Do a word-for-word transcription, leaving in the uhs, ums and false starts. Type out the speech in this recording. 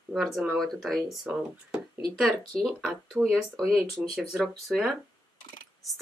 Bardzo małe tutaj są literki, a tu jest, ojej, czy mi się wzrok psuje?